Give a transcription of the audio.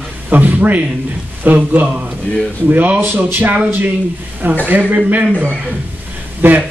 A friend of God. Yes. We're also challenging every member that